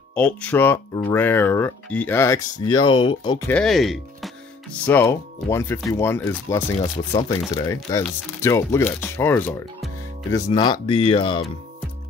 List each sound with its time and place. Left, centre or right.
0.1 s speech: centre